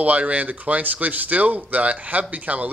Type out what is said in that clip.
The way around to Queenscliff still. They have become a